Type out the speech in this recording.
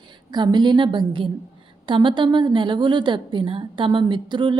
కమిలిన భంగిన్. తమ తమ నెలవులు తప్పిన తమ మిత్రుల.